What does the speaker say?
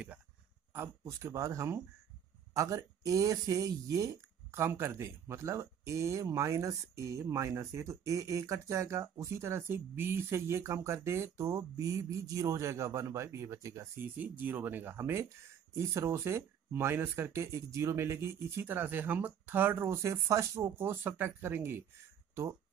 अब उसके बाद हम अगर ए से ये कम कर दें, मतलब a minus a minus a, तो ए ए कट जाएगा। उसी तरह से बी से ये कम कर दे तो बी भी जीरो हो जाएगा, 1 बाई बी बचेगा, सी सी जीरो बनेगा। हमें इस रो से माइनस करके एक जीरो मिलेगी। इसी तरह से हम थर्ड रो से फर्स्ट रो को सब्ट्रैक्ट करेंगे तो।